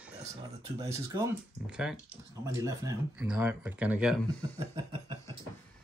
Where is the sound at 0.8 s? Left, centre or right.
Centre.